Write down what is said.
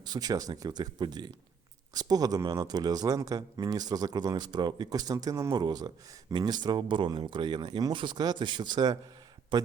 Сучасників тих подій. Спогадами Анатолія Зленка, міністра закордонних справ, і Костянтина Мороза, міністра оборони України. І мушу сказати, що це